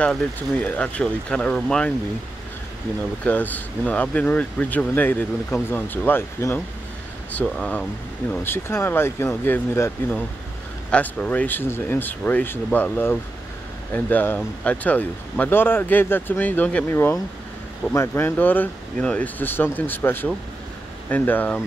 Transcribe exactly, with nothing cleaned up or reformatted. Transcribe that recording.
Did to me actually kind of remind me, you know, because, you know, I've been re- rejuvenated when it comes down to life, you know. So, um, you know, she kind of like, you know, gave me that, you know, aspirations and inspiration about love. And um, I tell you, my daughter gave that to me, don't get me wrong, but my granddaughter, you know, it's just something special. And um,